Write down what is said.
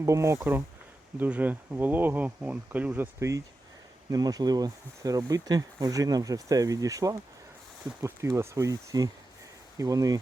Бо мокро, дуже волого, вон калюжа стоїть, неможливо це робити. Ожина вже все відійшла, тут пустила свої ці, і вони.